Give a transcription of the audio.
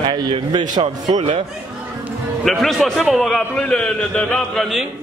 Hey, il y a une méchante foule, hein? Le plus possible, on va remplir le devant en premier.